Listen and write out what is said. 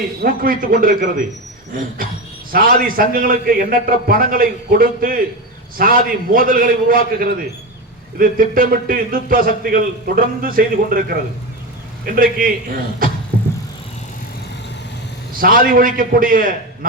ஊக்குவித்துக் கொண்டிருக்கிறது. சாதி சங்கங்களுக்கு எண்ணற்ற பணங்களை கொடுத்து சாதி மோதல்களை உருவாக்குகிறது. இது திட்டமிட்டு இந்துத்துவ சக்திகள் தொடர்ந்து செய்து கொண்டிருக்கிறது. இன்றைக்கு சாதி ஒழிக்கக்கூடிய